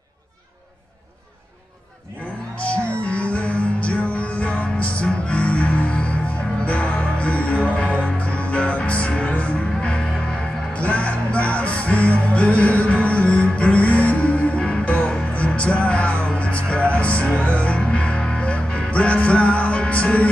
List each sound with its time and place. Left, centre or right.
2.5 s music: left
9.8 s music: left
10.7 s music: left